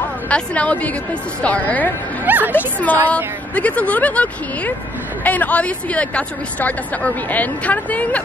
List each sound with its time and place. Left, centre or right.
0.3 s speech: centre
2.2 s a sound: right
2.5 s speech: left